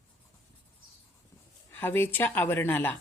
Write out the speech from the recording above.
हवेच्या आवरणाला.